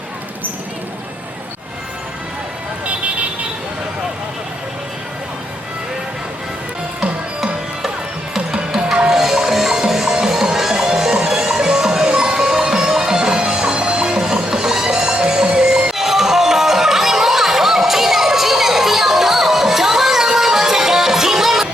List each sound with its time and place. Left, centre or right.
8.5 s music: centre
9.1 s music: centre